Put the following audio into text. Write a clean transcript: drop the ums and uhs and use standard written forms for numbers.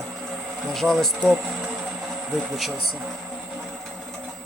Нажали стоп, виключився.